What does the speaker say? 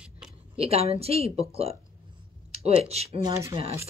Your guarantee booklet, which reminds me I